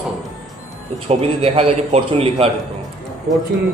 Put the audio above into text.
তো ছবিতে দেখা গেছে ফরচুন লেখা আছে তো। ফরচুন।